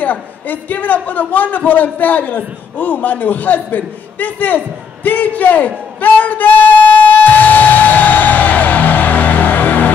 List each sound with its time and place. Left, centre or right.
0.0 s a man's voice: left
5.9 s music: left